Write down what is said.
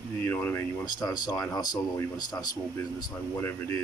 You know what I mean? You want to start a side hustle or you want to start a small business, like whatever it